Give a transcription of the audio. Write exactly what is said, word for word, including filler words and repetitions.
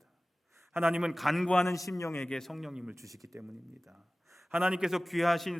하나님은 간구하는 심령에게 성령님을 주시기 때문입니다. 하나님께서 귀하신